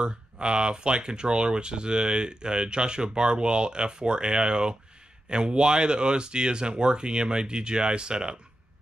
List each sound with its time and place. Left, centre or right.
0.0 s speech: right